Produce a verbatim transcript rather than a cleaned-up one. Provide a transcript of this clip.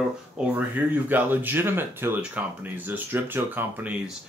Over here, you've got legitimate tillage companies, the strip till companies.